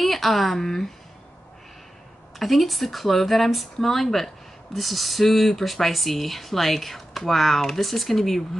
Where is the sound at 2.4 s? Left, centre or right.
Centre.